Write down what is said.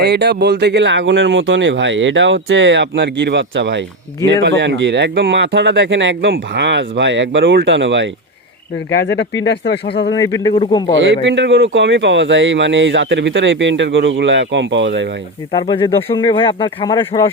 এটা বলতে গেলে আগুনের মতনই ভাই। এটা হচ্ছে আপনার গির বাচ্চা ভাই, নেপালিয়ান গির। একদম মাথাটা দেখেন একদম ভাঁজ ভাই, একবার উল্টানো ভাই। গায়ে যেটা প্রিন্ট আসতে ভাই, সচরাচর এই প্রিন্টে গরু কম পাওয়া যায়। এই প্রিন্টের গরু কমই পাওয়া যায়, মানে এই জাতের ভিতরে এই প্রিন্টের গরুগুলা কম পাওয়া যায় ভাই। তারপর যে দর্শক নিয়ে ভাই আপনার খামারে সরাসরি।